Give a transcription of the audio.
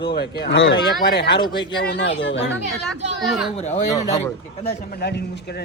જોવે કે આપણે એકવારે સારું કઈ કેવું ન જોવે. ઉભરે, ઉભરે. હવે એને દાઢી, કદાચ અમે દાઢીની મુશ્કેલી.